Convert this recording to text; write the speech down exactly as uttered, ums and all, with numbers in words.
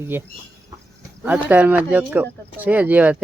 ગયા. અત્યારમાં જો કે છે જેવા.